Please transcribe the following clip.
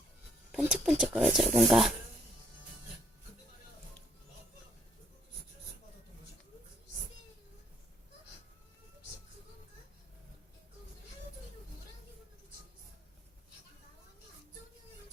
반짝반짝거려져, 뭔가.